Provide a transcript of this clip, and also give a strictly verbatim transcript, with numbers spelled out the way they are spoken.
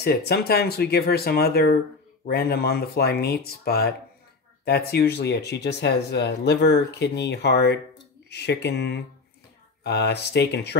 It. Sometimes we give her some other random on-the-fly meats, but that's usually it. She just has uh, liver, kidney, heart, chicken, uh, steak, and shrimp.